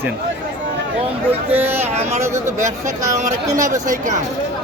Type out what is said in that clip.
কম বলতে আমার তো ব্যবসা কাম, আমার কেনা বেচাই কাম।